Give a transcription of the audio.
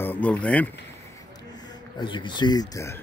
Little van. As you can see, the